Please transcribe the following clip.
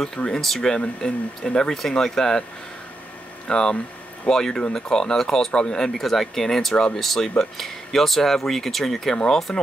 Through Instagram and everything like that while you're doing the call. Now the call is probably going to end because I can't answer, obviously, but you also have where you can turn your camera off and